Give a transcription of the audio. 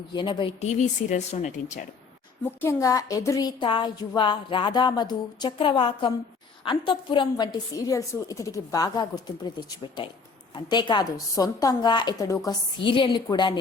80 TV సీరియల్స్లో నటించాడు. ముఖ్యంగా ఎదురీత, యువ, రాధామధు, చక్రవాకం, అంతఃపురం వంటి సీరియల్స్ ఇతడికి బాగా గుర్తింపుని తెచ్చిపెట్టాయి. అంతేకాదు, సొంతంగా ఇతడు ఒక సీరియల్ని కూడా